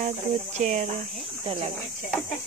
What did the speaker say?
Gutierrez talaga.